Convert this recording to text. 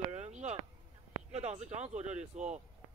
个人，我当时刚做这的时候。